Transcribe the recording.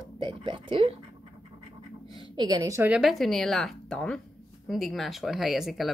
Egy betű. Igen, és ahogy a betűnél láttam, mindig máshol helyezik el a